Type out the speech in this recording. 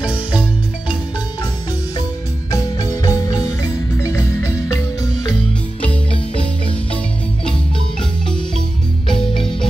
(no speech)